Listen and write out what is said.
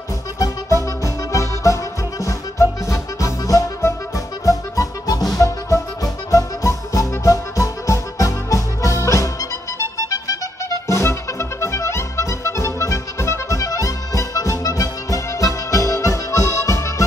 (no speech)